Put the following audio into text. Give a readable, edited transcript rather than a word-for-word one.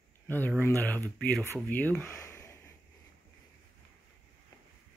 Another room that I have a beautiful view.